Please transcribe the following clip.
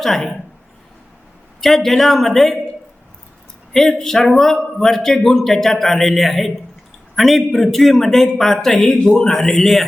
आहे. त्या जलामध्ये हे सर्व वरचे गुण त्याच्यात आलेले आहेत आणि पृथ्वीमध्ये पाचही गुण आलेले आहेत.